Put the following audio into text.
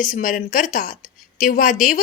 स्मरण करतात तेव्हा देव.